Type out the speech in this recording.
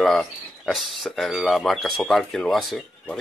Es la marca Sotal quien lo hace, ¿vale?